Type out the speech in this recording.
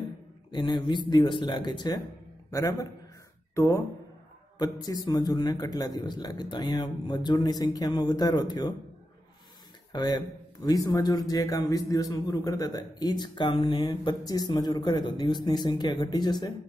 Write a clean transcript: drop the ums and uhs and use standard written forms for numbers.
એને 20 દિવસ લાગે છે, બરાબર? તો 25 મજૂરને કેટલા દિવસ લાગે? તો અહીંયા મજૂરની સંખ્યામાં વધારો થયો. હવે 20 મજૂર જે કામ 20 દિવસમાં પૂરું કરતા હતા એ જ કામને 25 મજૂર કરે તો દિવસની સંખ્યા ઘટી જશે.